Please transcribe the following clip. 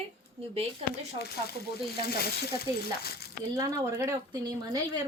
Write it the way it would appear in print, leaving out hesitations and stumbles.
ನೀವು ಬೇಕಂದ್ರೆ ಶಾರ್ಟ್ಸ್ ಹಾಕೋಬೋದು, ಇಲ್ಲಾಂದ್ರೆ ಅವಶ್ಯಕತೆ ಇಲ್ಲ. ಎಲ್ಲಾನ ಹೊರಗಡೆ ಹೋಗ್ತೀನಿ, ಮನೇಲಿ ವೇರ್.